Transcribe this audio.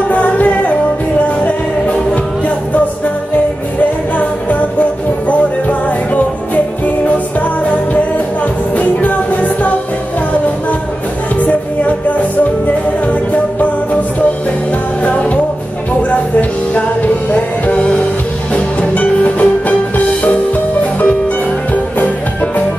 Να λέω Μιλαρέ, κι αυτός να λέει Μιρέλα, τάγκο του χόρευα εγώ και εκείνος ταραντέλα. Μείναμε στα πετράλωνα σε μια γκαρσονιέρα κι απάνω στο πεντάγραμμο μου γράφε καλημέρα.